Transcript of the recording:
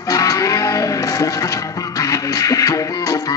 (no speech)